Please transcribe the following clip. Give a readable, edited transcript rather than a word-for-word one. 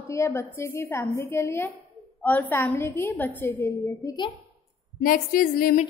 होती है बच्चे की फैमिली के लिए और फैमिली की बच्चे के लिए, ठीक है। Next is limit.